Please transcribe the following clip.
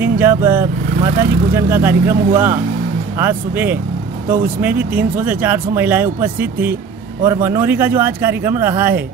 दिन जब माता जी पूजन का कार्यक्रम हुआ आज सुबह, तो उसमें भी 300 से 400 महिलाएं उपस्थित थी। और मनोरी का जो आज कार्यक्रम रहा है।